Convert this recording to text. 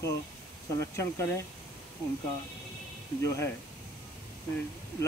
को संरक्षण करें, उनका जो है।